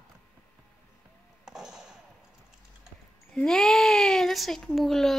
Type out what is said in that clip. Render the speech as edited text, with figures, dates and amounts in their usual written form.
Nee, dat is echt moeilijk.